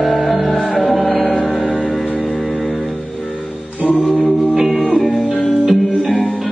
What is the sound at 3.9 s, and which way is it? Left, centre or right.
Music, left.